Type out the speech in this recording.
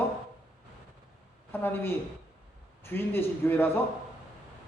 하나님이 주인 되신 교회라서.